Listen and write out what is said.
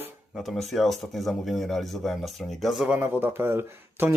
Natomiast ja ostatnie zamówienie realizowałem na stronie gazowanawoda.pl. To nie